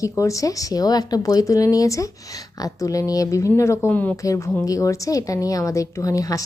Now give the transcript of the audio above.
কি করছে, সেও একটা বই তুলে নিয়েছে আর তুলে নিয়ে বিভিন্ন রকম মুখের ভঙ্গি করছে। এটা নিয়ে আমাদের একটুখানি হাসা।